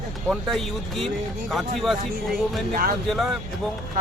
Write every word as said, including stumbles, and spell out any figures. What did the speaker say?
Contai youth guild কাঁথিবাসী, পূর্ব মেদিনীপুর জেলা এবং।